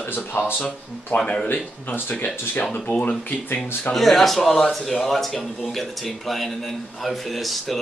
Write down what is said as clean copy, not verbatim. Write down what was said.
As a passer, primarily, nice to get on the ball and keep things kind of moving. Yeah, that's what I like to do. I like to get on the ball and get the team playing, and then hopefully there's still